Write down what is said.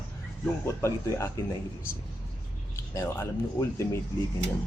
Lungkot pag ito'y akin naiisip. Pero alam niyo, ultimately, ganyan.